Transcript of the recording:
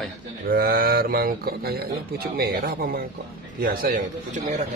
Ular mangkok kayaknya pucuk merah apa mangkok biasa yang itu pucuk merah.